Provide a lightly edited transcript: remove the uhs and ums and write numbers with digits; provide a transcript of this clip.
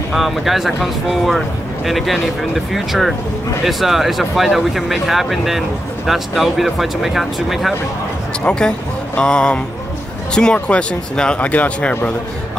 A guy that comes forward, and again, if in the future it's a fight that we can make happen, then that will be the fight to make happen. Okay. Two more questions. Now I get out your hair, brother.